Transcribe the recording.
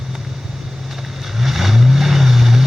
(no speech)